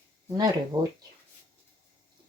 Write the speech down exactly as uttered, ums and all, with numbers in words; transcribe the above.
На ревоть.